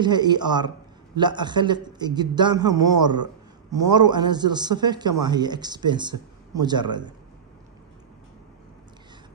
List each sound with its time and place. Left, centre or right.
0.0 s a man's voice: centre